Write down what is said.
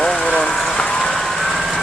Воронка.